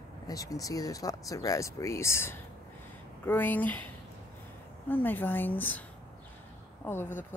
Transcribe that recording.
As you can see, there's lots of raspberries growing on my vines all over the place.